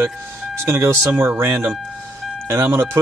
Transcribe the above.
I'm just going to go somewhere random, and I'm going to